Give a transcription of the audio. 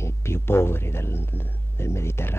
Più poveri del Mediterraneo.